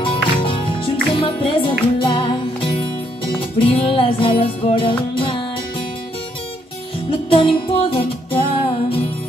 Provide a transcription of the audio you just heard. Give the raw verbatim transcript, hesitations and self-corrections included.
Junts hem après a volar, obrint les ales vora el mar. No tenim por d'optar.